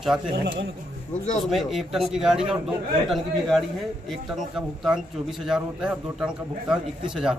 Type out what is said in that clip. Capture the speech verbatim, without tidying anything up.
चाहते हैं उसमें एक टन की गाड़ी है और दो दो टन की भी गाड़ी है। एक टन का भुगतान चौबीस हज़ार होता है और दो टन का भुगतान इकतीस हज़ार।